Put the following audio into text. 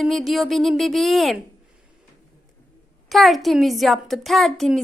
Ediyor benim bebeğim. Tertemiz yaptım, tertemiz.